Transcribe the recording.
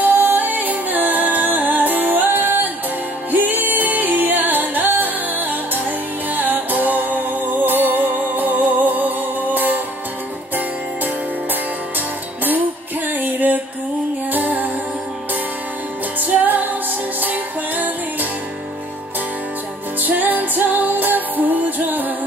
路开的姑娘，我就是喜欢你，穿着传统的服装。